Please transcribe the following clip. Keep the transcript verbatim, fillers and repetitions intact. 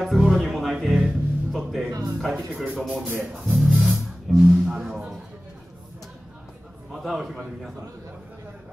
月頃にも内定取って帰ってきてくれると思うんで、あのまた会う日まで皆さんということで。